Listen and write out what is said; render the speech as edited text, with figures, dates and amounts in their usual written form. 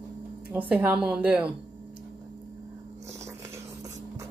Let's see how I'm going to do.